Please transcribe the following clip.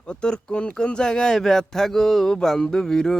ও তোর কোন কোন জায়গায় ব্যথা গো বান্ধবীর।